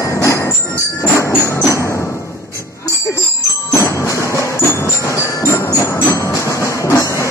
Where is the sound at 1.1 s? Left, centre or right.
Left.